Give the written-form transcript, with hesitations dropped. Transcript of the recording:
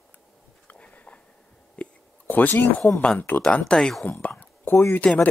個人本番と団体本番、こういうテーマで。